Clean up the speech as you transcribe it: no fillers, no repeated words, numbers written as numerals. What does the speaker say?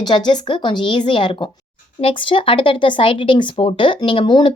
ஜட்ஜஸ்க்கு கொஞ்சம் ஈஸியாக இருக்கும். நெக்ஸ்ட்டு அடுத்தடுத்த சைட் ஹெட்டிங்ஸ் போட்டு நீங்கள் 3.